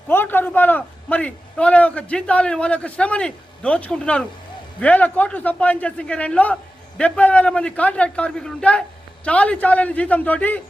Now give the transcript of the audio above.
కోట్ల రూపాయల మరి వాళ్ళ యొక్క జీతాలని, వాళ్ళ యొక్క శ్రమని దోచుకుంటున్నారు. వేల కోట్లు సంపాదించే సింగరేణిలో 70,000 మంది కాంట్రాక్ట్ కార్మికులు ఉంటే చాలి చాలని జీతంతో.